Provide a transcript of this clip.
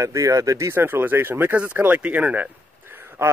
The decentralization, because it's kind of like the internet.